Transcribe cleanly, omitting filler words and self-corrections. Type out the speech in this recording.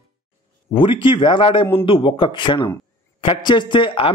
ఉరికి వేలాడే ముందు ఒక్క క్షణం కట్ చేస్తే.